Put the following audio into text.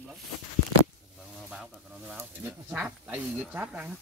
Nó báo, nó báo thì Dịch sáp, tại vì dịch sáp đang.